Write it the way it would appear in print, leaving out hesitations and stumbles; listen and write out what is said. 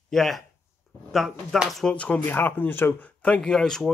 Yeah, that's what's going to be happening. So thank you guys for watching.